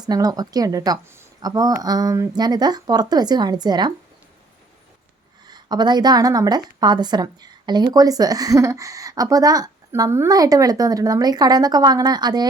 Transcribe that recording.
പ്രശ്നങ്ങളും ഒക്കെ ഉണ്ട് കേട്ടോ. അപ്പോൾ ഞാനിത് പുറത്ത് വെച്ച് കാണിച്ചു തരാം. അപ്പോൾ അതാ ഇതാണ് നമ്മുടെ പാദസരം അല്ലെങ്കിൽ കൊലുസ്. അപ്പോൾ അതാ നന്നായിട്ട് വെളുത്ത് വന്നിട്ടുണ്ട്. നമ്മൾ ഈ കടയിൽ നിന്നൊക്കെ വാങ്ങണ അതേ.